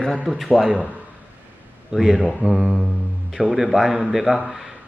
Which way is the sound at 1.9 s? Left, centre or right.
Centre.